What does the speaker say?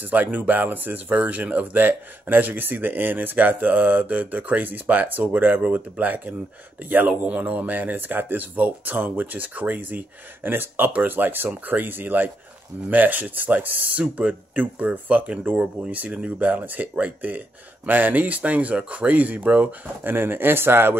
Is like New Balance's version of that. And as you can see, the end, it's got the crazy spots or whatever with the black and the yellow going on, man. And it's got this Volt tongue, which is crazy. And this upper is like some crazy like mesh. It's like super duper fucking durable. And you see the New Balance hit right there. Man, these things are crazy, bro. And then the inside,